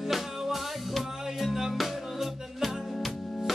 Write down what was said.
Now I cry in the middle of the night.